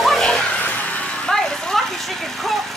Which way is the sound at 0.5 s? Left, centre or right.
Left.